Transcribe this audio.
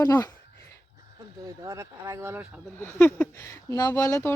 না। না বলে।